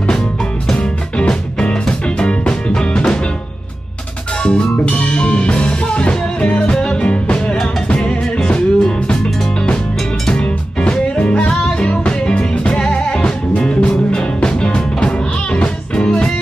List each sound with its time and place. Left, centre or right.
0.7 s music: left
4.4 s music: left